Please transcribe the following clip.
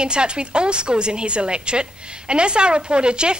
In touch with all schools in his electorate, and as our reporter Jeff